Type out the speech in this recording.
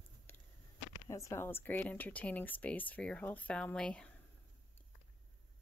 As well as great entertaining space for your whole family.